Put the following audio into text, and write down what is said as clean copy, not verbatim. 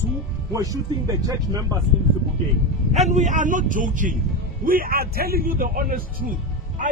Who were shooting the church members in Sebokeng. And we are not joking. We are telling you the honest truth.